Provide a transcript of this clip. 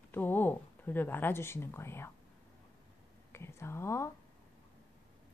또 돌돌 말아주시는 거예요. 그래서.